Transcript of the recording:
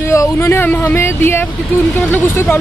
उन्होंने हमें दिया है क्योंकि उनके मतलब कुछ तो प्रॉब्लम।